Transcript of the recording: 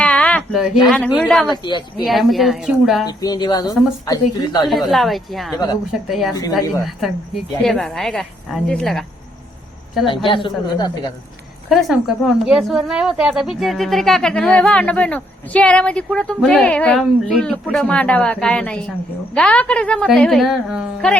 आपलं हे आणि हुरडा मस्त. ही अशी, काय म्हणतात, हा, चिवडा. ही पेंडी बांधून असं मस्तपैकी अशी चुलीत लावली बघा. चुलीत लावायची हा. हे बघा. बघू शकता, हे असं दाजीनं आता हे केलं. हे बघा, आहे का? दिसलं का? आणि चला, भाजणं चालू आहे. गॅसवर होत असते का? खरं सांगू का भावना? गॅसवर नाही होत आता. बिचारे ते तरी काय करतात होय भावना बहिण? शहरामध्ये कुठं तुमच्या हे होय, मला काम लई चूल कुठं depression येतं, मला खरी मांडावा काय नाही. गोष्ट सांगते हो. कारण गावाकडे जमत आहे होय. की ना, खरं.